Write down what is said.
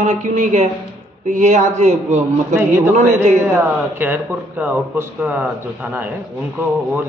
थाना क्यों नहीं गया? तो ये आज मतलब ये नहीं, ये तो होना नहीं चाहिए था। खैरपुर का आउटपोस्ट का जो थाना है उनको वो।